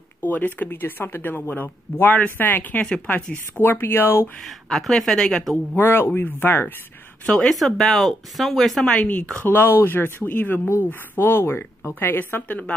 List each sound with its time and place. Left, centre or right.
0.2 s speech: left
2.9 s speech: centre
3.5 s speech: left
4.4 s speech: centre
5.8 s speech: left
7.2 s speech: centre
8.9 s speech: centre
9.5 s speech: left